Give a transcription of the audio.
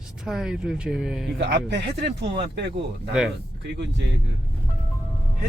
스타일을 제외. 그러니까 앞에 헤드램프만 빼고 나는 그리고 이제 그.